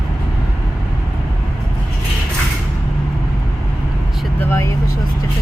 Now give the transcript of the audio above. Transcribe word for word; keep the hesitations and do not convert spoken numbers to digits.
ശുദ്ധവായുവൊക്കെ ശ്വസിച്ചിട്ട്.